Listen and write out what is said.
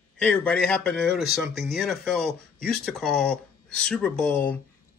Hey everybody, I happen to notice something. The NFL used to call Super Bowl